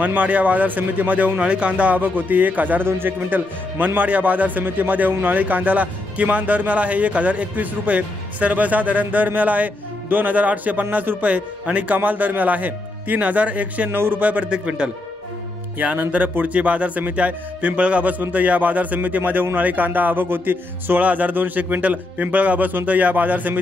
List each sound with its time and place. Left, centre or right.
0.0 s a man's voice: right
1.4 s a man's voice: right
2.8 s a man's voice: right
13.8 s speech: right
14.2 s speech: right
16.1 s a man's voice: right